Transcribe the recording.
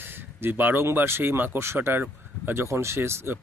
যে বারংবার সেই মাকড়সাটার যখন সে